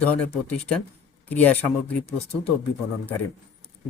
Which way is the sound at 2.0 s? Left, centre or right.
Left.